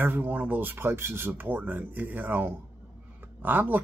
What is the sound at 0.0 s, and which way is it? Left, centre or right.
Speech, right.